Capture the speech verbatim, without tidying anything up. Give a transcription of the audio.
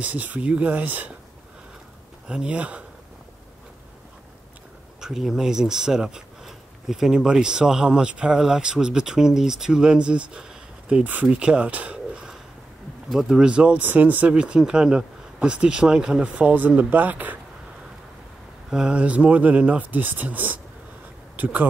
This is for you guys. And yeah, pretty amazing setup. If anybody saw how much parallax was between these two lenses, they'd freak out. But the result, since everything kind of, the stitch line kind of falls in the back, uh, there's more than enough distance to cover.